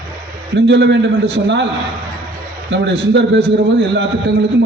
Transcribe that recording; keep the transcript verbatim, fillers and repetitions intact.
இன்னும் சொல்ல வேண்டும் என்று சொன்னால், நம்முடைய சுந்தர் பேசுகிற போது எல்லா திட்டங்களுக்கும்.